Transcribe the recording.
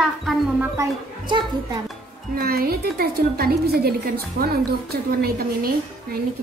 Akan memakai cat hitam. Nah, ini teh celup tadi bisa jadikan spons untuk cat warna hitam ini. Nah, ini.